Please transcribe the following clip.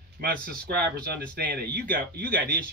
My subscribers understand that you got issues.